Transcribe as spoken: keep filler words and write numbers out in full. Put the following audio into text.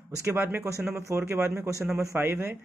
उसके बाद में question number four के बाद में question number five है।